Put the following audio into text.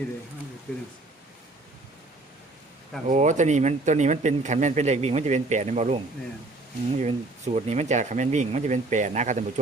นี่เลยมันเป็นจังซี่ โอ้ตัวนี้มันเป็นขันแม่นเป็นเลขวิ่งมันจะเป็น8นะบ่ลุง แม่น จะเป็นสูตรนี้มันจะขันแม่นวิ่งมันจะเป็น8นะครับท่านผู้ชม